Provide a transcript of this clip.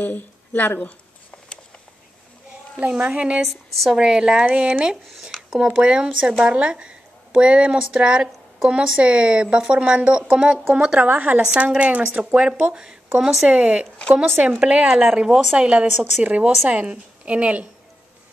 Largo. La imagen es sobre el ADN. Como pueden observarla, puede demostrar cómo se va formando, cómo trabaja la sangre en nuestro cuerpo, cómo se emplea la ribosa y la desoxirribosa en él.